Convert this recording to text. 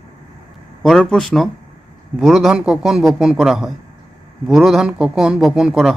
পরের প্রশ্ন, বোরো ধান কখন বপন করা হয়? বোরো ধান কখন বপন করা?